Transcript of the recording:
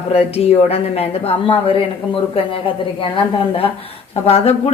அப்புறம் டீயோட அந்த மாதிரி. இப்போ அம்மா வேறு எனக்கு முருக்கங்க கத்திரிக்காயெல்லாம் தந்தா. அப்போ அதை கூட.